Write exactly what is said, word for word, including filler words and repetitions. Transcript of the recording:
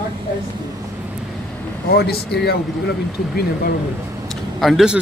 Estate. All this area will be developed into green environment. And this is.